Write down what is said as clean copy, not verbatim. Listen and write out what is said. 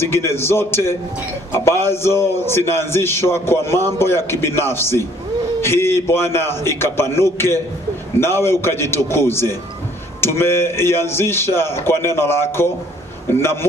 Zingine zote ambazo zinaanzishwa kwa mambo ya kibinafsi, hii Bwana ikapanuke, nawe ukajitukuze. Tumeianzisha kwa neno lako na.